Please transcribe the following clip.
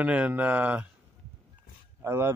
And I love.